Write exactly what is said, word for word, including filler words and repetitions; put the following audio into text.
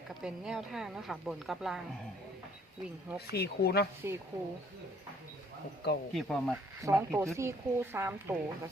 ก็เป็นแนวทางเนาะค่ะ บนกับล่าง วิ่งหก สี่คู่เนาะ สี่คู่ หกเก้า ที่พอมัก สองตัว มักที่สุด สี่คู่สามตัวก็